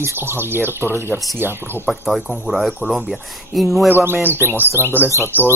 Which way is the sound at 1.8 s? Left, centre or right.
Centre.